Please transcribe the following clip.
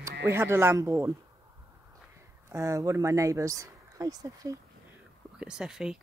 We had a lamb born. One of my neighbours. Hi, Seffi. Look at Seffi.